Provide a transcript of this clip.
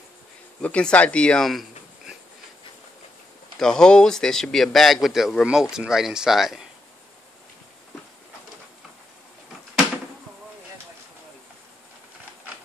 Look inside the hose. There should be a bag with the remotes right inside.